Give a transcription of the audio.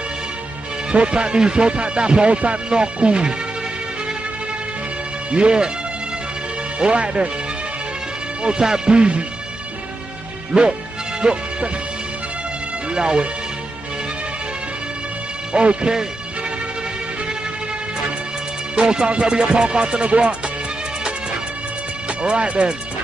Hold tight news, hold tight Dapper, hold tight Knuckles. Yeah. Alright then. Hold tight Breezy. Look, look. Allow it. Okay. No sounds like we a podcast and a go on. Alright then.